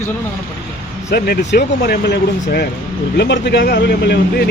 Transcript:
Sir, நேற்று Sivakumar MLA கொடுங்க sir, ஒரு விளம்பரத்துக்காக அருள் எம்எல்ஏ வந்து.